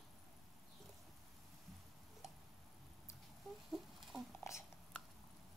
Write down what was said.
Oops.